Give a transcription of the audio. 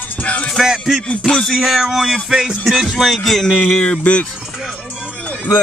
Fat people pussy hair on your face, bitch. You ain't getting in here, bitch. Look.